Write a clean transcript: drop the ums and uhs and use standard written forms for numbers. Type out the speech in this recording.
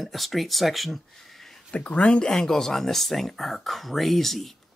A straight section. The grind angles on this thing are crazy.